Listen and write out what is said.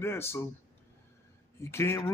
That, so you can't.